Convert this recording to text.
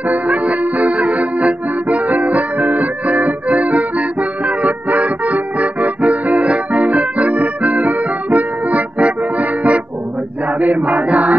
እግዚአብሔር ማዳን።